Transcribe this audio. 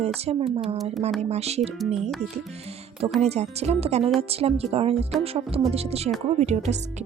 হয়েছে আমার মা মানে মাসির মেয়ে দিদি। তো ওখানে যাচ্ছিলাম। তো কেন যাচ্ছিলাম, কী কারণে যাচ্ছিলাম, সব তোমাদের সাথে শেয়ার করবো। ভিডিওটা স্কিপ।